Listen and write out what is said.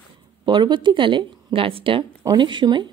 পরবর্তীকালে গাছটা অনেক সময়